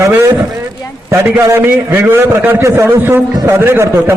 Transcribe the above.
त्यावेळेस त्या ठिकाणी आम्ही वेगवेगळ्या प्रकारचे सणोत्सव साजरे करतो.